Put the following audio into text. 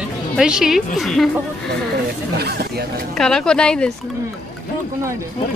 美味しい。辛くないです。辛くないです。